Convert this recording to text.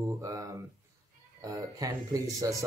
can please